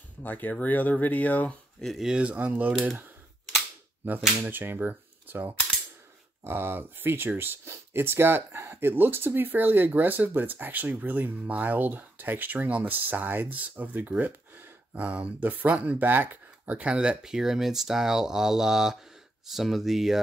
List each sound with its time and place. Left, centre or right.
0.2 s speech: left
1.8 s speech: centre
2.0 s speech: centre
4.4 s cap gun: right
6.4 s speech: right; by 20.2 s centre